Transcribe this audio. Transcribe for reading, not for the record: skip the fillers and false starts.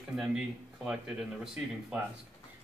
Can then be collected in the receiving flask.